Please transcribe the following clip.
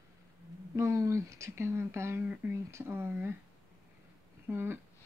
Always Together by Rita Ora. So.